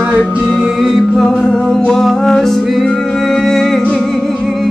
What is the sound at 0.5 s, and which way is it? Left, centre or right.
Music, centre.